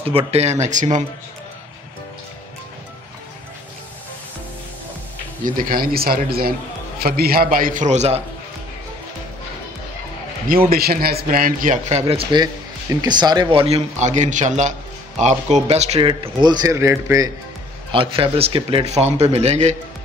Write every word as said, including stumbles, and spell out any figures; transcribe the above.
दुपट्टे हैं मैक्सिमम। ये दिखाएं जी सारे design. Fabiha by Firoza new edition है इस ब्रांड की हक फैब्रिक्स पे। इनके सारे वॉल्यूम आगे इंशाल्लाह आपको best rate wholesale rate पे हक फैब्रिक्स के प्लेटफॉर्म पे मिलेंगे।